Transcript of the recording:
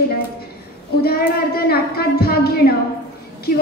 आहेत. उदाहरणार्थ नाटकात भाग घेणं. किंवा.